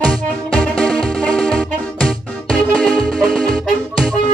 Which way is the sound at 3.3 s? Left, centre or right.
Centre.